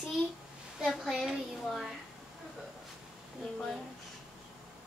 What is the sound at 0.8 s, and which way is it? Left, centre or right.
Speech, centre.